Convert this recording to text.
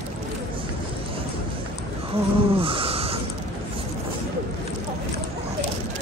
(no speech)